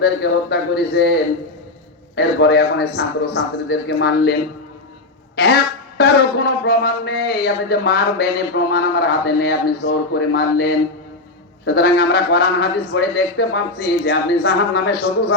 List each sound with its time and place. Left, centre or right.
0.0 s speech: left
6.0 s speech: left